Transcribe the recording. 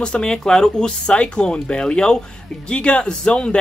Também, é claro, o Cyclone Belial, Giga Zone.